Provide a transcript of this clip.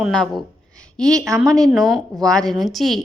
ఉన్నావు. ఈ అమ్మ నిన్ను వారి నుంచి